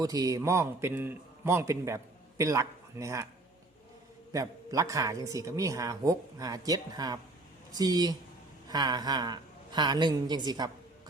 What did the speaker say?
ที่มองเป็นแบบเป็นหลักนะฮะ แบบหลักหาจังสี่ก็มี56 57 54 55 51จังสี่ครับ